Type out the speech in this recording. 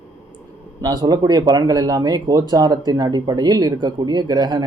நான் சொல்லக்கூடிய பலன்கள் எல்லாமே கோச்சாரத்தின் அடிப்படையில் இருக்கக்கூடிய கிரக